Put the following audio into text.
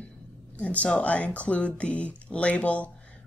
And so I include the label.